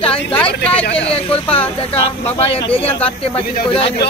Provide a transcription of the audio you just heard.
हांवें जाय ट्राय केली हें करपाक ताका, बाबा हें बेगीन जाता ते भाशेन कोराय.